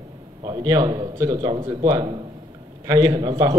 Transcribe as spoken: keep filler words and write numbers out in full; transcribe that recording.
哦，一定要有这个装置，不然它也很难发挥。